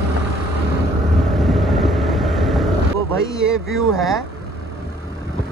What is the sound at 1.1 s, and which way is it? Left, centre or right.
Vehicle, centre.